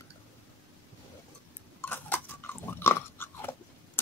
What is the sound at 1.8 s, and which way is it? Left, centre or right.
Crunch, left.